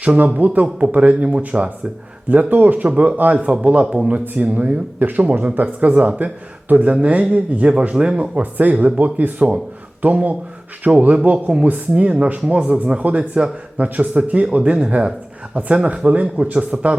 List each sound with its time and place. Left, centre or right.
0.0 s a man's voice: right
2.3 s a man's voice: right